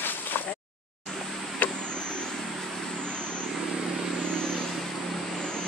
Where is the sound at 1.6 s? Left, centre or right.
Left.